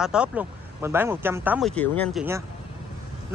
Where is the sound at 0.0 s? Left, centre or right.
Centre.